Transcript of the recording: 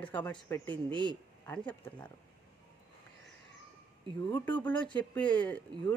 Comments పెట్టింది అని చెప్తున్నారు. యూట్యూబ్లో చెప్పి.